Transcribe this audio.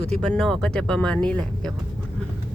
ที่บ้านนอกก็จะประมาณนี้แหละแกบอก